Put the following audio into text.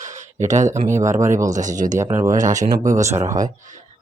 এটা আমি বারবারই বলতেছি, যদি আপনার বয়স 80-90 বছর হয়।